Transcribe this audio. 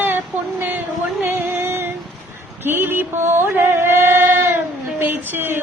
பொண்ணு ஒண்ணு கிளி போல பேச்சு.